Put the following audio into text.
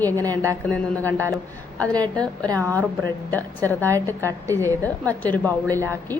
എങ്ങനെ ഉണ്ടാക്കുന്നതെന്നൊന്ന് കണ്ടാലോ. അതിനായിട്ട് ഒരു 6 ബ്രെഡ് ചെറുതായിട്ട് കട്ട് ചെയ്ത് മറ്റൊരു ബൗളിലാക്കി.